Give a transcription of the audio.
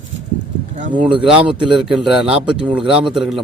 3 கிராமத்தில் இருக்கின்ற 43 கிராமத்தில் இருக்கின்ற.